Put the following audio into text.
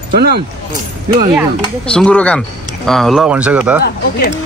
सुँगुरको कान। ल भनिसक्यो त।